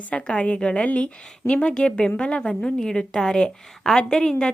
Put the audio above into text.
ಕಾರ್ಯಗಳಲ್ಲಿ ನಿಮಗೆ ಬೆಂಬಲವನ್ನು ನೀಡುತ್ತಾರೆ. ಆದ್ದರಿಂದ.